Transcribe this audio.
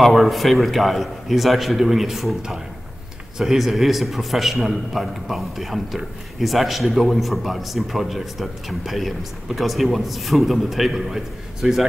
Our favorite guy, he's actually doing it full time. So he's a professional bug bounty hunter. He's actually going for bugs in projects that can pay him because he wants food on the table, right? So he's